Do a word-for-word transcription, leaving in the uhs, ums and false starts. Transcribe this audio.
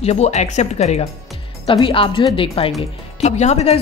जब वो एक्सेप्ट करेगा तभी आप जो है देख पाएंगे। ठीक, अब यहाँ पे गाइस।